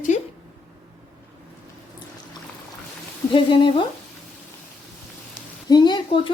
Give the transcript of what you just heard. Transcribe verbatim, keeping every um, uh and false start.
ভেজে নেব। হিঙের কচু।